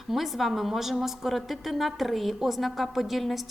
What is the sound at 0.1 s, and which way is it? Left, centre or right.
A woman's voice, centre.